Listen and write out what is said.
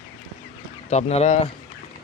তো আপনারা।